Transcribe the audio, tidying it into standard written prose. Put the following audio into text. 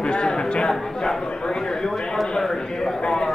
15.